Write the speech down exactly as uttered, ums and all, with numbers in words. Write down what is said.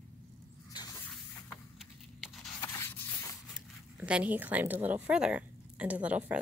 Then he climbed a little further and a little further.